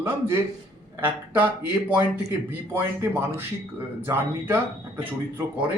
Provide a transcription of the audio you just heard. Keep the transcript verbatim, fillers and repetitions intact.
যে একটা এ পয়েন্ট থেকে বি পয়েন্টে মানসিক জার্নিটা একটা চরিত্র করে।